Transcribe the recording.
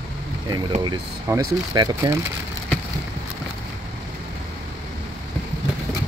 Came with all these harnesses, backup cam.